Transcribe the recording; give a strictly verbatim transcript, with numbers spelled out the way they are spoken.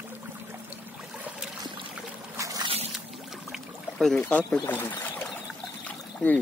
Apa itu? Apa itu?